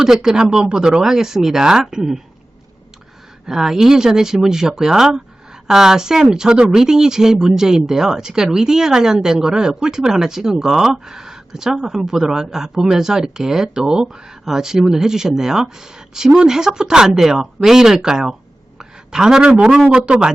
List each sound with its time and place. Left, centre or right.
0.0 s speech: centre
3.4 s speech: centre
18.8 s a sound: centre
19.9 s speech: centre